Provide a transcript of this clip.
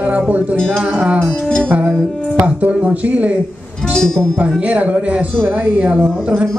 La oportunidad al pastor Mochile, su compañera, gloria a Jesús, ¿verdad? Y a los otros hermanos.